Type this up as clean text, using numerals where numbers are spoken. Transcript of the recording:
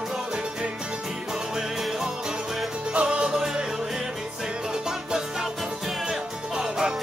Rolling king. Heave away, all the way, all the way, you'll hear me sing. Bound for South Australia, all.